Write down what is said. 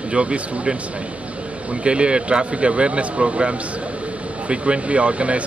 जो भी स्टूडेंट्स हैं उनके लिए traffic awareness programs frequently organise.